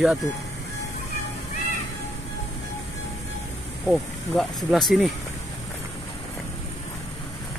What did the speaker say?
Ya tuh. Oh, enggak, sebelah sini.